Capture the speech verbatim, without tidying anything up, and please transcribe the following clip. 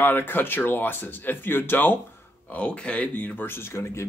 Gotta cut your losses. If you don't, okay, the universe is gonna give